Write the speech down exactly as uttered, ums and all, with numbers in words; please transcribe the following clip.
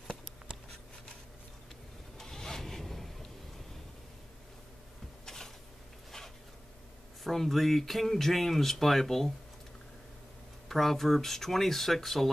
From the King James Bible, Proverbs twenty-six eleven.